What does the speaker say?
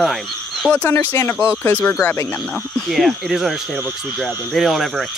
Well, it's understandable because we're grabbing them, though. Yeah, it is understandable because we grab them. They don't ever